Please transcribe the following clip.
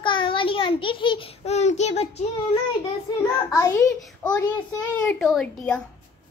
वाली आंटी थी, उनकी बच्ची ने ना इधर से ना आई और ये से ये तोड़ दिया।